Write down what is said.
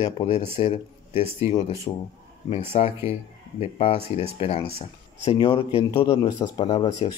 A poder ser testigos de su mensaje de paz y de esperanza. Señor, que en todas nuestras palabras y acciones